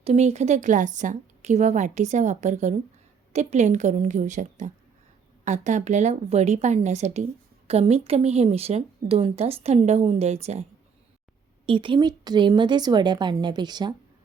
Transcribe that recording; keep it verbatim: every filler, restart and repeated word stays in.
तुम्ही एखाद्या ग्लासचा किंवा वाटीचा वापर करून ते प्लेन करून घेऊ शकता. आता आपल्याला वडी पाडण्यासाठी कमीत कमी हे मिश्रण दोन तास थंड होऊन द्यायचे आहे. इथे मी ट्रेमध्येच वड्या पाडण्यापेक्षा.